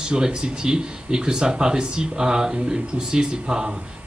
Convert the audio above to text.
Surexcité et que ça participe à une poussée, c'est pas.